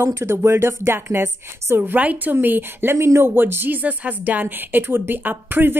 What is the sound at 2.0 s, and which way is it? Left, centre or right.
A woman's voice, right.